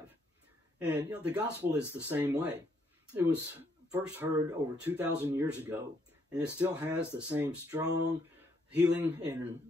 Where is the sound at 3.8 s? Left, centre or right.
Centre.